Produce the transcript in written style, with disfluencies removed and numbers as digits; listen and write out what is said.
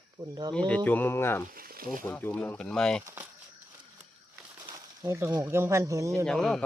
พุ่นดอก มีแต่จุ่มงามๆ โอ้ ผลจุ่มหนึ่งขึ้นใหม่ เห็ดละโงกยังพันเห็นอยู่ เห็ดหยังเนาะ